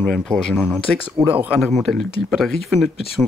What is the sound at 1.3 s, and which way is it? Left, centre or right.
Speech, right.